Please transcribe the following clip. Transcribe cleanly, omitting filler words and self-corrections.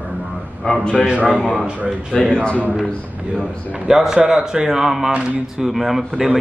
Armand. I'm Trey and Armand. Trey They YouTubers. You know what I'm saying? Y'all shout out Trey and Armand on YouTube, man. I'm gonna put their link.